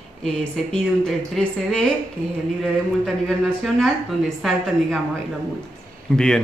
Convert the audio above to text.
Se pide el 13D, que es el libre de multa a nivel nacional, donde saltan, digamos, la multa. Bien.